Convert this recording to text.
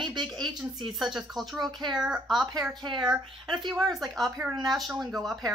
Big agencies such as Cultural Care, Au Pair Care, and a few others like Au Pair International and Go Au Pair.